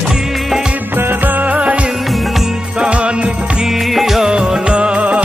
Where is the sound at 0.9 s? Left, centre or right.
Right.